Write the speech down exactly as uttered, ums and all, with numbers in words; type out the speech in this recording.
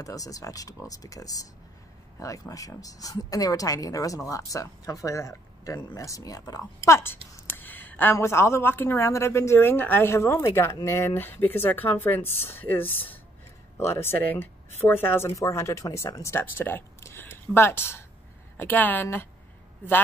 Those as vegetables because I like mushrooms. And they were tiny and there wasn't a lot, so hopefully that didn't mess me up at all. But um, with all the walking around that I've been doing, I have only gotten in, because our conference is a lot of sitting, four thousand four hundred twenty-seven steps today. But again, that